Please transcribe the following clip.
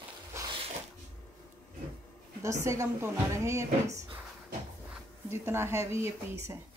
10 से कम तो ना रहे ये पीस, जितना हैवी ये पीस है।